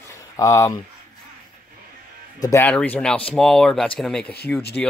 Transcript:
The batteries are now smaller. That's going to make a huge deal.